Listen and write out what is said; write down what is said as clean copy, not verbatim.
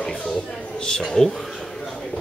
Before. So?